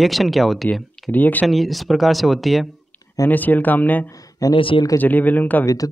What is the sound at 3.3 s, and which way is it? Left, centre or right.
Speech, left.